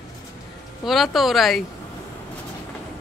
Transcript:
ওরা তো ওরাই।